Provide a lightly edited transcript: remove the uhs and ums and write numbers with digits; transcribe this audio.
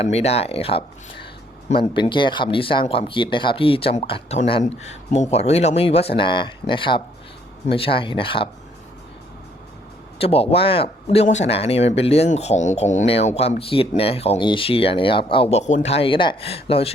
ไม่ได้ครับ มันเป็นแค่คำที่สร้างความคิดนะครับ ที่จำกัดเท่านั้นมงคลเฮ้ยเราไม่มีวาสนานะครับ ไม่ใช่นะครับ จะบอกว่าเรื่องวาสนาเนี่ยมันเป็นเรื่องของแนวความคิดนะของเอเชียนะครับ เอาบอกคนไทยก็ได้เรา